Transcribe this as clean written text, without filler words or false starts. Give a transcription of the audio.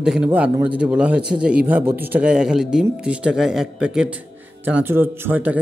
দেখে নেবো 8 নম্বরে যেটি বলা হয়েছে যে ইভা 32 টাকায় এক হালি ডিম, 30 টাকায় এক প্যাকেট চানাচুর ও 6 টাকায়।